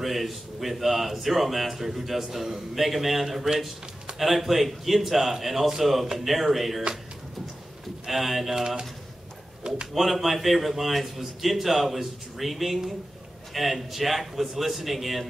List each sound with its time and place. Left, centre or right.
0.0 s a man's voice: centre
8.1 s speech: centre
8.5 s a man's voice: centre
9.9 s speech: centre